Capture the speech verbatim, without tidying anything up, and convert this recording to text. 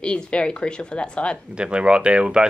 Is very crucial for that side. Definitely right there. We're both.